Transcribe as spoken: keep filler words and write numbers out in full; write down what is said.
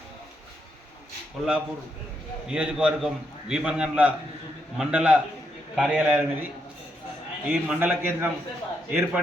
కొల్లాపూర్ నియోజకవర్గం వీపనగండ్ల మండల కార్యాలయం ఇది. ఈ మండల కేంద్రం ఏర్పడి.